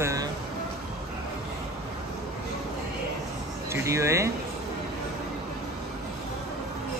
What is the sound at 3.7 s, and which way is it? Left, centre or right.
Speech, centre.